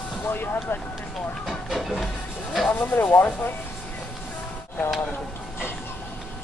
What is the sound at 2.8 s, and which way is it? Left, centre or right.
Speech, left.